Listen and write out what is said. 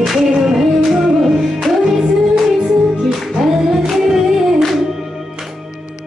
けの魔法取りすりつき合わせて。